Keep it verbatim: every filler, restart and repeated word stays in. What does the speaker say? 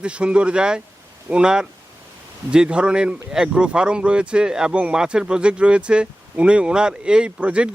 সুন্দর যায়। ওনার যে ধরনের অ্যাগ্রো ফার্ম রয়েছে এবং মাছের প্রজেক্ট রয়েছে, উনি ওনার এই প্রজেক্ট।